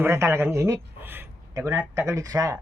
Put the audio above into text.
Sobra talagang init. Tagal na tagal dito sa.